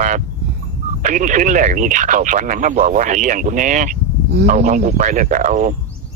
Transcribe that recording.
คืนแรกที่เข้าฝันน่ะมาบอกว่าให้เลี้ยงกูแน่ เอาของกูไปแล้วก็เอา